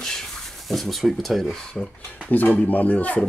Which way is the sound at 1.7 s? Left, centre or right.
Centre.